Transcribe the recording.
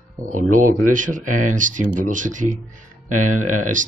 or lower pressure and steam velocity and